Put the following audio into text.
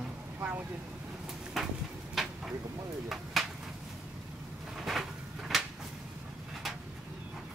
ខ្លាំងមួយទៀតវាក៏មើល។